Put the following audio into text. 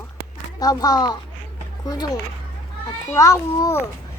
나 봐. 구정. 아, 보라고.